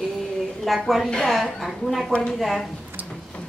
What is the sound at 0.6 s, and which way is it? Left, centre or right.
A woman's voice, centre.